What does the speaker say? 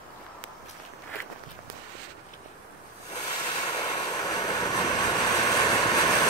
(no speech)